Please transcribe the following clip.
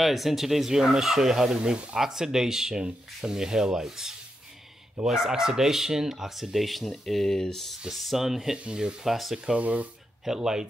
Guys, in today's video, I'm going to show you how to remove oxidation from your headlights. And what is oxidation? Oxidation is the sun hitting your plastic cover headlights.